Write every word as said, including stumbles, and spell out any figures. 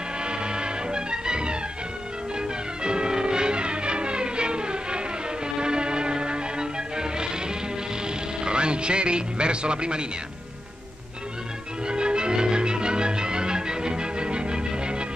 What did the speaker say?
Ranceri verso la prima linea.